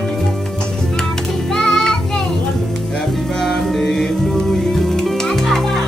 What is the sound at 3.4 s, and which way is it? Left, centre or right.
Music, centre.